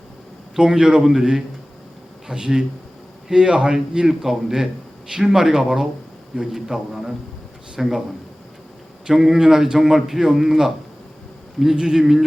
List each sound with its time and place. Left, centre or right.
0.6 s a man's voice: centre
4.1 s a man's voice: centre
9.0 s a man's voice: centre